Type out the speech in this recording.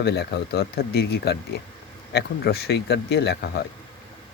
লেখা হতো, অর্থাৎ দীর্ঘিকার দিয়ে। এখন হ্রস্বইকার দিয়ে লেখা হয়।